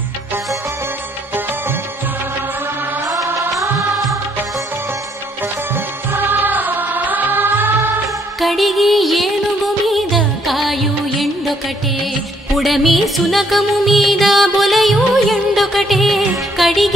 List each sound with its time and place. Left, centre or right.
5.8 s music: right
8.4 s music: centre
12.5 s music: centre